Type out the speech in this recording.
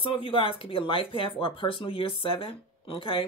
Some of you guys could be a life path or a personal year 7, okay?